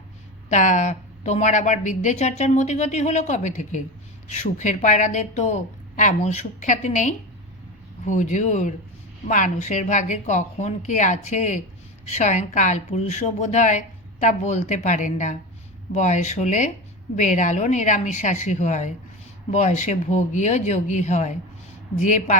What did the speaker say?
তা তোমার আবার বিদ্যে চর্চার মতিগতি হলো কবে থেকে? সুখের পায়রাদের তো এমন সুখ্যাতি নেই। হুজুর, মানুষের ভাগ্যে কখন কি আছে স্বয়ং কালপুরুষও বোধহয় তা বলতে পারেন না। বয়স হলে বেড়ালও নিরামিষাশী হয়, বয়সে ভোগীও যোগী হয়। যে।